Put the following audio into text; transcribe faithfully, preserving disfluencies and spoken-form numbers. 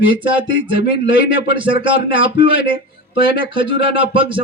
વેચાતી જમીન લઈને પણ સરકારને આપવી હોય ને તો એને ખજૂરાના પગ.